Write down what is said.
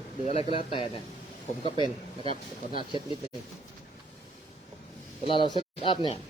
หรืออะไรก็แล้วแต่เนี่ย ผมก็เป็นนะครับขออนุญาตเช็ดนิดนึง เวลาเรา set up เนี่ย